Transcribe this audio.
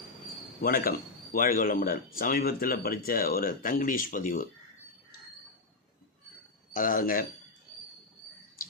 வணக்கம், வாழ்க வளமுடன். சமீபத்தில் படித்த ஒரு தங்கிலீஷ் பதிவு. அதாவதுங்க,